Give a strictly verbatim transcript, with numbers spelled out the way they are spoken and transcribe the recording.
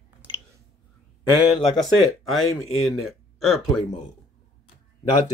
And like I said, I'm in the airplane mode. Not the